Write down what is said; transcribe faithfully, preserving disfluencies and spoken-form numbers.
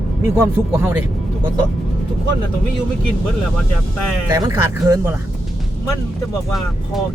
มีความสุขกว่าเฮาเด้บ่ต้อง ทุกคนน่ะต้องมีอยู่ไม่กินเบิดแหละว่าจะแต่ แต่มันขาดเคินบ่ล่ะ มันจะบอกว่าพอ